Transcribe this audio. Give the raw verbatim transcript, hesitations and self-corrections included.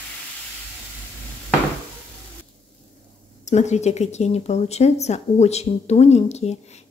Смотрите, какие они получаются, очень тоненькие.